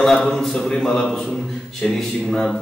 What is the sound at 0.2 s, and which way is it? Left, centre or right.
A man's voice, centre.